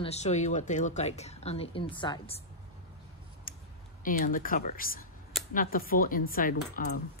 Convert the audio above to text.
I'm going to show you what they look like on the insides and the covers. Not the full inside